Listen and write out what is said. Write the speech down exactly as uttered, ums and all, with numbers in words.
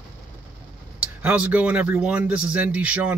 How's it going, everyone? This is N D Sean.